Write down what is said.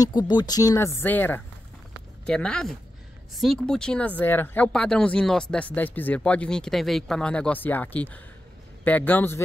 5 botinas zero. Quer nave? 5 botinas zero. É o padrãozinho nosso dessa 10 piseiro. Pode vir que tem veículo pra nós negociar aqui. Pegamos.